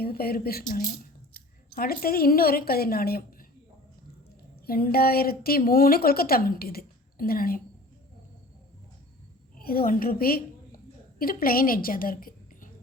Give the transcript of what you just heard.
இது 5 ருபீஸ் நாணயம். அடுத்தது இன்னொரு கதிர் நாணயம், 2003 கொல்கத்தா மின்ட் இது. இந்த நாணயம் இது 1 ருபி. இது பிளைன் எட்ஜாக தான் இருக்குது.